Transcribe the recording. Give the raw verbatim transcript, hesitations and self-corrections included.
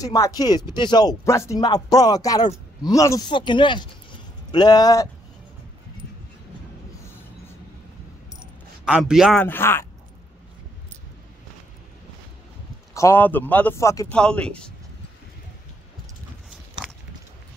See my kids, but this old rusty mouth broad got her motherfucking ass. Blood. I'm beyond hot. Call the motherfucking police.